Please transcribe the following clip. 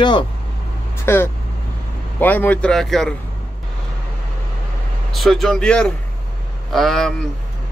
Ja. Baie mooi trekker. So John Deere.